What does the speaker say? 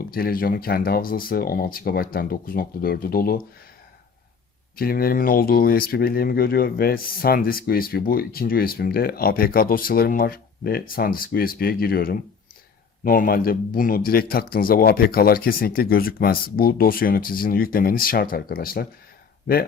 Televizyonun kendi hafızası 16 GB'dan 9.4'ü dolu. Filmlerimin olduğu USB belleğimi görüyor ve SanDisk USB. Bu ikinci USB'imde APK dosyalarım var ve SanDisk USB'ye giriyorum. Normalde bunu direkt taktığınızda bu APK'lar kesinlikle gözükmez. Bu dosya yöneticisini yüklemeniz şart arkadaşlar. Ve